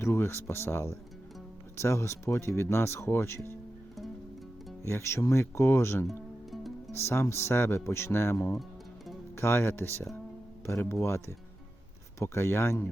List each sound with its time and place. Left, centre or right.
0.0 s speech: left
4.8 s speech: left
6.5 s music: centre
6.9 s speech: left